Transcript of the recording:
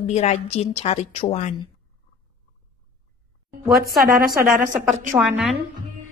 Lebih rajin cari cuan. Buat saudara-saudara sepercuanan,